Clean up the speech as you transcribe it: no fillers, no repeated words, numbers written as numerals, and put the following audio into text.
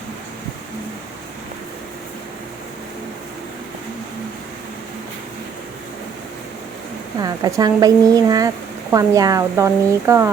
กระชังใบนี้นะคะความยาวตอนนี้ก็